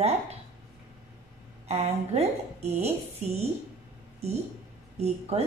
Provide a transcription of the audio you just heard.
That angle ACE equals